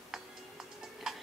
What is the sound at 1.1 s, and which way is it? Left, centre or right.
Tick-tock, centre.